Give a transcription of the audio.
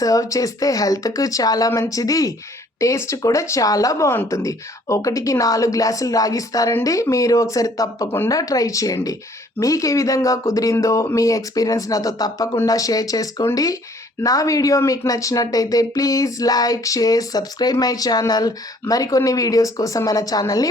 Serve చేస్తే హెల్త్కు చాలా మంచిది, టేస్ట్ కూడా చాలా బాగుంటుంది. ఒకటికి 4 గ్లాసులు రాగిస్తారండి. మీరు ఒకసారి తప్పకుండా ట్రై చేయండి. మీకు ఏ విధంగా కుదిరిందో మీ ఎక్స్పీరియన్స్ నాతో తప్పకుండా షేర్ చేసుకోండి. నా వీడియో మీకు నచ్చినట్టయితే please like, share, subscribe my channel. మరికొన్ని వీడియోస్ కోసం మన ఛానల్ని.